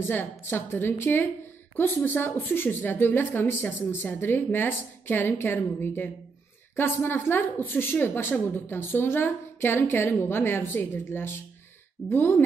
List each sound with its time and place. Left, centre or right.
0.1 s a woman's voice: left
9.8 s a woman's voice: left